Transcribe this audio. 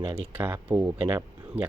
นาฬิกาปูไปนะครับอยาก